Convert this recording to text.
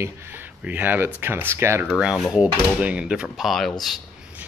We have it kind of scattered around the whole building in different piles.